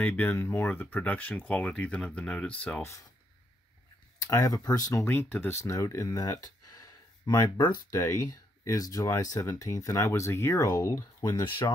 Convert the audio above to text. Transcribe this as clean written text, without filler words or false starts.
May have been more of the production quality than of the note itself. I have a personal link to this note in that my birthday is July 17th, and I was a year old when the Shah